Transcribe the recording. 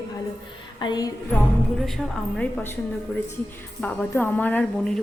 ভালো। আর এই রঙগুলো সব আমরাই পছন্দ করেছি, বাবা তো আমার আর বোনের।